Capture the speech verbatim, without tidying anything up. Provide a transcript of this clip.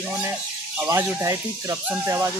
उन्होंने आवाज़ उठाई थी, करप्शन पे आवाज़।